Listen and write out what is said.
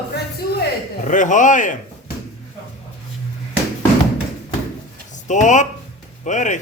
Працюєте? Ригаєм. Стоп.